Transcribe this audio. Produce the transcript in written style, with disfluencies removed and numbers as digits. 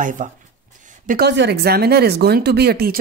Viva. Because your examiner is going to be a teacher.